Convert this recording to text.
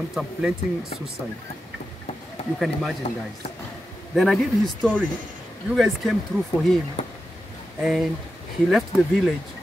Contemplating suicide. You can imagine, guys. Then I did his story. You guys came through for him and he left the village.